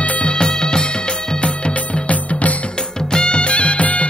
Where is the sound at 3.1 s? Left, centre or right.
Left.